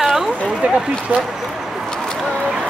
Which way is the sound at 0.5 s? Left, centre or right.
Centre.